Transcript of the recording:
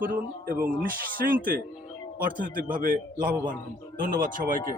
করুন এবং নিশ্চিন্তে অর্থনৈতিকভাবে লাভবান হন। ধন্যবাদ সবাইকে।